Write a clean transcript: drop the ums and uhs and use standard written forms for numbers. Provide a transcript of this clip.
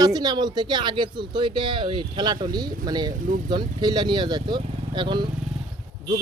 প্রাচীন আমল থেকে আগে চলতো এটা, ওই ঠেলাঠলি, মানে লোকজন ঠেলা নিয়ে যেত। এখন।